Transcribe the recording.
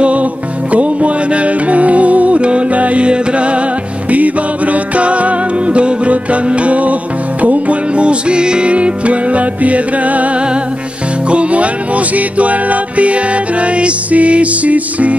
Como en el muro la hiedra iba brotando, brotando, como el musguito en la piedra, como el musguito en la piedra, y sí, sí, sí.